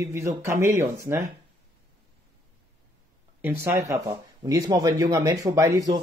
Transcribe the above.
Wie so Chamäleons, ne? Im Zeitraffer. Und jedes Mal, wenn ein junger Mensch vorbeilief, so.